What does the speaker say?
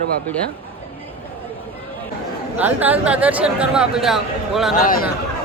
કરવા પડ્યા, હાલતા હાલતા દર્શન કરવા પડ્યા ભોળાનાથના.